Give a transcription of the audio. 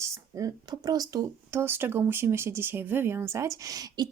Po prostu to, z czego musimy się dzisiaj wywiązać. I